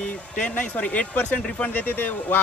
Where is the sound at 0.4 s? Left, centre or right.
Left.